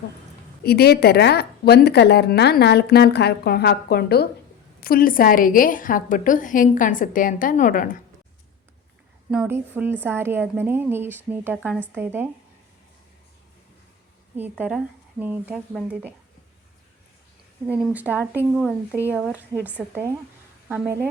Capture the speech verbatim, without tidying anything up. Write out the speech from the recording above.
ಇದೇ ಥರ ಒಂದು ಕಲರ್ನ ನಾಲ್ಕು ನಾಲ್ಕು ಹಾಕೊ ಹಾಕ್ಕೊಂಡು ಫುಲ್ ಸ್ಯಾರಿಗೆ ಹಾಕ್ಬಿಟ್ಟು ಹೆಂಗೆ ಕಾಣಿಸುತ್ತೆ ಅಂತ ನೋಡೋಣ. ನೋಡಿ, ಫುಲ್ ಸ್ಯಾರಿ ಆದಮೇಲೆ ಇಷ್ಟು ನೀಟಾಗಿ ಕಾಣಿಸ್ತಾ ಇದೆ. ಈ ಥರ ನೀಟಾಗಿ ಬಂದಿದೆ. ಇದು ನಿಮ್ಗೆ ಸ್ಟಾರ್ಟಿಂಗು ಒಂದು ತ್ರೀ ಅವರ್ಸ್ ಹಿಡಿಸುತ್ತೆ. ಆಮೇಲೆ.